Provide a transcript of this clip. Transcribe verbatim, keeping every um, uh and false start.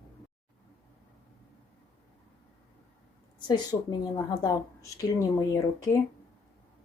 Цей суп мені нагадав шкільні мої роки.